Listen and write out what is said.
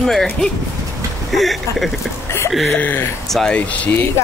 Murray. Type shit.